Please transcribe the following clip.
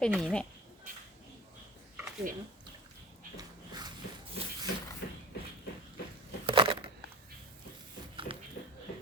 เป็นอย่างนี้แหละ เจ๋ง